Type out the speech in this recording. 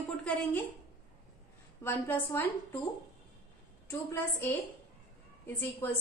Put करेंगे 1 plus 1 2, 2 plus a is equals.